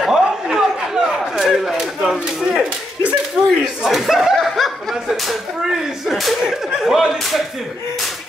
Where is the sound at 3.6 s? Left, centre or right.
Centre.